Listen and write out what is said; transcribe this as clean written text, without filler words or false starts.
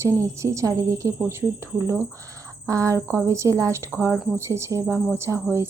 নিচ্ছি, চারিদিকে প্রচুর ধুলো, আর কবে যে লাস্ট ঘর মুছেছে বা মোছা হয়েছে।